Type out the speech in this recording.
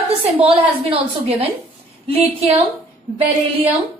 The symbol has been also given. Lithium, beryllium,